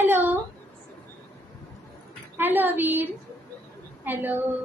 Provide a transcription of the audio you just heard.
Hello, hello Abir, hello.